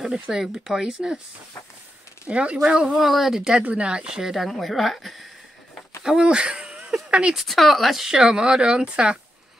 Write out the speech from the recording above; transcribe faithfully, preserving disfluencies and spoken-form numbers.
Don't know if they would be poisonous. You know, well, we've all heard of deadly nightshade, haven't we? Right. I will... I need to talk less, show more, don't I?